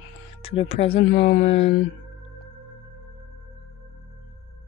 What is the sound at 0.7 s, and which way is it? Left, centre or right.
Speech, centre.